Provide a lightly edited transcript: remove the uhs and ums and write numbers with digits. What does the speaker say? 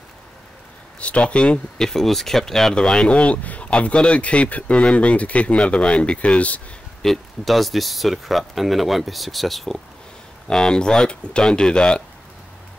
Stocking, if it was kept out of the rain. I've got to keep remembering to keep them out of the rain because it does this sort of crap and then it won't be successful. Rope, don't do that.